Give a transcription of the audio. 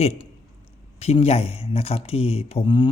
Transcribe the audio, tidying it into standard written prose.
พิมพ์ใหญ่นะครับที่ผม